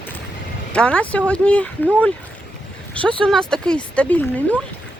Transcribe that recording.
А у нас сьогодні нуль. Щось у нас такий стабільний нуль.